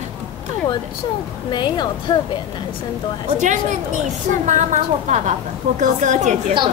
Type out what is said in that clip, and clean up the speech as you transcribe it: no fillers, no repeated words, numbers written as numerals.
那我就没有特别男生多还是我觉得你是妈妈或爸爸粉，或哥哥姐姐粉。